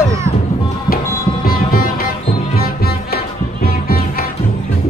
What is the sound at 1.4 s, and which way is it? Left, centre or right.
Music, left.